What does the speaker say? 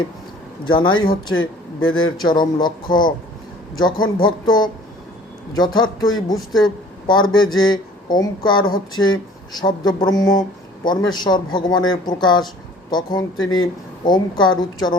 জানাই হচ্ছে বেদের চরম লক্ষ্য। যখন ভক্ত যথার্থই বুঝতে পারবে যে ওমকার হচ্ছে শব্দব্রহ্ম পরমেশ্বর ভগবানের প্রকাশ, তখন তিনি ওমকার উচ্চারণ।